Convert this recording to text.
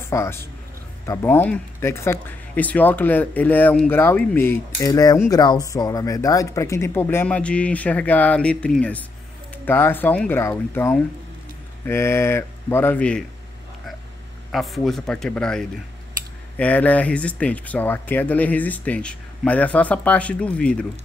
Fácil, tá bom? Até que esse óculos, ele é 1,5 grau. Ele é 1 grau só, na verdade, para quem tem problema de enxergar letrinhas, tá? Só 1 grau. Então, bora ver a força para quebrar ele. Ela é resistente, pessoal. A queda ela é resistente, mas é só essa parte do vidro.